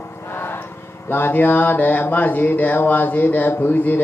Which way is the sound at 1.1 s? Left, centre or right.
Left.